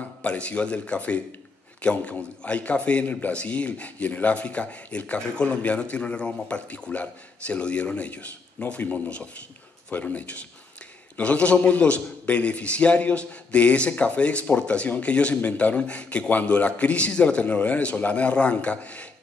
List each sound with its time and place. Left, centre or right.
0.2 s a man's voice: centre